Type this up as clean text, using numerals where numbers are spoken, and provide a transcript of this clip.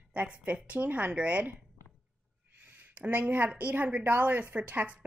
That's $1,500. And then you have $800 for textbooks.